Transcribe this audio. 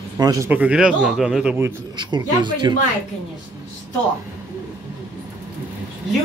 Она сейчас пока грязная, да, но это будет шкурка Я из понимаю, конечно, что.